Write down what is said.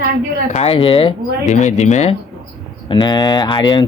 ખાય છે ધીમે ધીમે અને આર્યન.